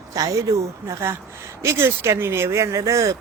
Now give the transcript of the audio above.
ใส่ให้ดูนะคะ นี่คือสแกนดิเนเวียนเด้อ